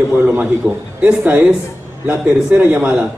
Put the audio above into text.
Pueblo Mágico. Esta es la tercera llamada.